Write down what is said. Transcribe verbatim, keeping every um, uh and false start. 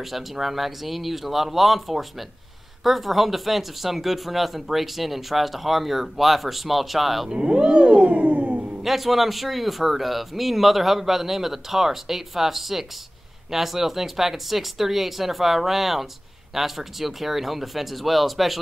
seventeen round magazine used in a lot of law enforcement. Perfect for home defense if some good-for-nothing breaks in and tries to harm your wife or small child. Ooh. Next one I'm sure you've heard of. Mean mother hubbard by the name of the Tarse eight five six. Nice little things packing six thirty-eight centerfire rounds. Nice for concealed carry and home defense as well, especially